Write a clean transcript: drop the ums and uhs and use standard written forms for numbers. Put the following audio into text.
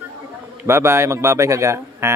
Bye-bye, magbabay ka ga. Ha?